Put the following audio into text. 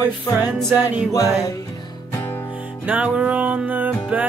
Boyfriends anyway. Now we're on the bed.